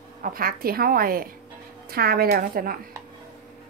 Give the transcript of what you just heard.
เอาผักที่เฮาชาไว้แล้วนะจ๊ะเนาะ